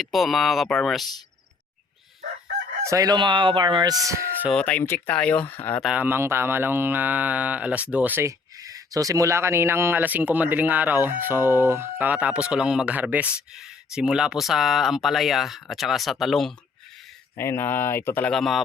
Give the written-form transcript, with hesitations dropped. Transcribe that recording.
Po mga ka-farmers. So hello mga ka-farmers. So time check tayo. Tamang tama lang na alas 12. So simula kaninang alas 5 madaling araw. So kakatapos ko lang mag-harvest. Simula po sa ampalaya at saka sa talong. Ayun, ito talaga mga